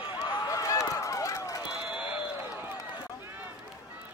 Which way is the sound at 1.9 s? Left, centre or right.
Right.